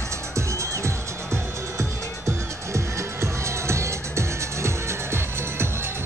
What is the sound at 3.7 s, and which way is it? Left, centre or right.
Music, right.